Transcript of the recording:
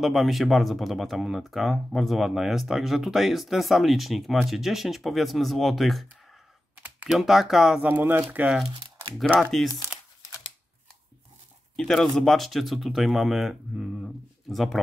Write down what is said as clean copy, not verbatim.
Podoba mi się, bardzo podoba ta monetka. Bardzo ładna jest. Także tutaj jest ten sam licznik. Macie 10, powiedzmy, złotych. Piątaka za monetkę. Gratis. I teraz zobaczcie, co tutaj mamy za